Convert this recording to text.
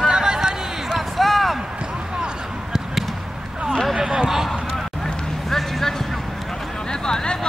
Dawaj za nim! Sam, sam! Leci, leci! Lewa, lewa!